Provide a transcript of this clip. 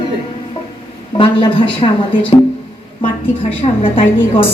বাংলা ভাষা আমাদের মাতৃভাষা, আমরা তাই নিয়ে গর্ব।